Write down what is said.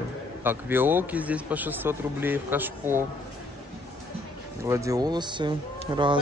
Так, виолки здесь по 600 рублей в кашпо. Гладиолусы разные.